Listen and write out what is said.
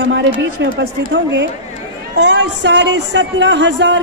हमारे बीच में उपस्थित होंगे और 17,500।